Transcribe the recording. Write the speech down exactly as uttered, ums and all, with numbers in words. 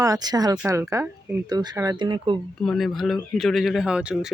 আছে হালকা হালকা, কিন্তু সারাদিনে খুব মানে ভালো জোরে জোরে হাওয়া চলছে।